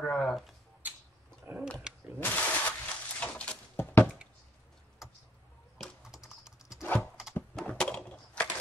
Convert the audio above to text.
Autograph. Alright, relax.